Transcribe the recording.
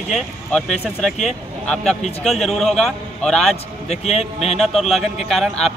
और पेशेंस रखिए, आपका फिजिकल जरूर होगा। और आज देखिए मेहनत और लगन के कारण आप।